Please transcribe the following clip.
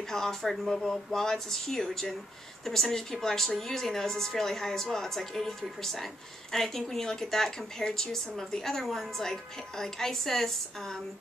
PayPal offered mobile wallets is huge, and the percentage of people actually using those is fairly high as well. It's like 83%. And I think when you look at that compared to some of the other ones like ISIS,